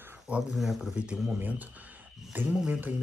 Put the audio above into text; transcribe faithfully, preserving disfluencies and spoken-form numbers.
Óbvio, né? Aproveitei um momento. Tem um momento ainda.